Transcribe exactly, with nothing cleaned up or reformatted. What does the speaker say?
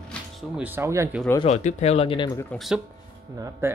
Số mười sáu giá triệu rưỡi rồi. Tiếp theo lên cho anh em một cái con sub en ép tê.